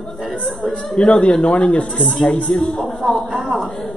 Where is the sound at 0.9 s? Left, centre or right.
Left.